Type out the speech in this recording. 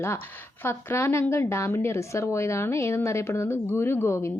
ഭക്രാനംഗൽ ഡാമിന്റെ റിസർവോയറാണ് ഏതെന്നറിയപ്പെടുന്നത്? ഗുരു ഗോവിന്ദ്.